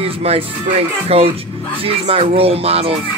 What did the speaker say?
She's my strength coach. She's my role model.